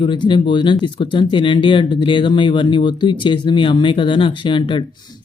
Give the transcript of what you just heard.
గురించి నేను భోజనం తీసుకొచ్చాను తినండి అంటుంది. లేదమ్మా ఇవన్నీ వద్దు, ఇది చేసింది మీ అమ్మాయి కదా అని అక్షయ్ అంటాడు.